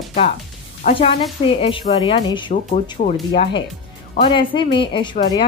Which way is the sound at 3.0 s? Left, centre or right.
Left.